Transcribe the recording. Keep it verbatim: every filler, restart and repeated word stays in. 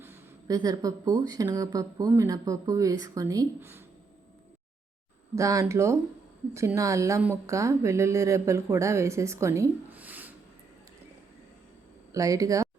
పెసరపప్పు, శనగపప్పు, మినపప్పు వేసుకొని దాంట్లో చిన్న అల్లం ముక్క, వెల్లుల్లి రెబ్బలు కూడా వేసేసుకొని లైట్గా.